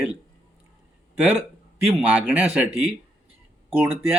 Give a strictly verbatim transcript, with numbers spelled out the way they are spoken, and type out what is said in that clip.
तर ती मागण्यासाठी कोणत्या?